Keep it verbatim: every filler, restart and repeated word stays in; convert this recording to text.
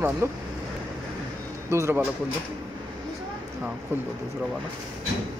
बांध दो, दूसरा वाला खोल दो। हाँ खोल दो दूसरा वाला।